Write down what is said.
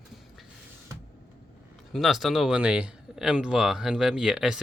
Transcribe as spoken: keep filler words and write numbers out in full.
У нас встановлений M два N V M E.